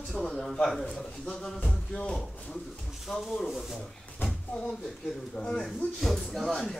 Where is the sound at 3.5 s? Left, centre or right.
Centre.